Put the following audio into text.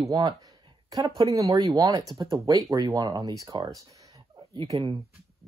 Want, kind of putting them where you want it to put the weight where you want it on these cars. You can